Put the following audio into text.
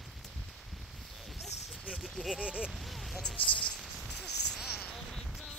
Oh my god.